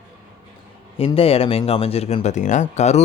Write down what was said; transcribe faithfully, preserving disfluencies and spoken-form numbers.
இந்த இடம் எங்கே அமைஞ்சிருக்குன்னு பார்த்தீங்கன்னா கரூர்.